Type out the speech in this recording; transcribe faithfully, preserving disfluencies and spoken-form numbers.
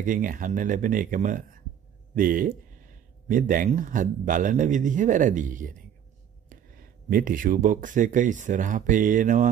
අහන්න ලැබෙන එකම දේ මේ දැන් බලන විදිහ වැරදි කියන එක. මේ ටිෂු බොක්ස් එක ඉස්සරහා පේනවා.